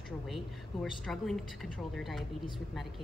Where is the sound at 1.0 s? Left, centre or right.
Centre.